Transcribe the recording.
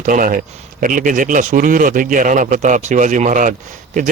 તણા છે. એટલે કે જેટલા સુરવીરો થઈ ગયા, રાણા પ્રતાપ, શિવાજી મહારાજ કે.